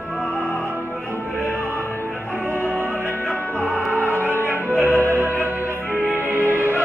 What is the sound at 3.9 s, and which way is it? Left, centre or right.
Music, right.